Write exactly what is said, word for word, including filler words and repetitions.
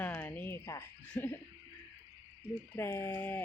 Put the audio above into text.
นี่ค่ะ ลูกแพร